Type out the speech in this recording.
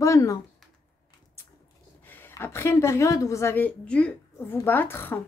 Bonne. Après une période où vous avez dû vous battre,